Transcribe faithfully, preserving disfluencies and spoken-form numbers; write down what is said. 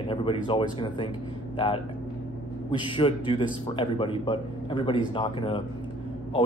And everybody's always gonna think that we should do this for everybody, but everybody's not gonna